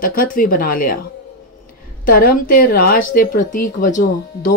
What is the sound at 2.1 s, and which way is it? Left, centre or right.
Speech, left.